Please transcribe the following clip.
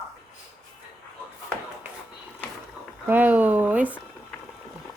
Wow, wis.